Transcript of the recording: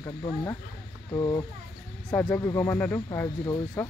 Léngkanpé émna. To sé ajjoko gígomanna dung, Ziro so.